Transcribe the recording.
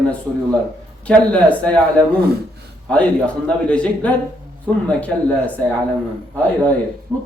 Soruyorlar. Kella seyalemun. Hayır, yakında bilecekler. Thumme kella seyalemun. Hayır hayır.